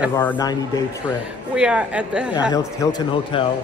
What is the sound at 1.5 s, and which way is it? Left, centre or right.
Speech, centre.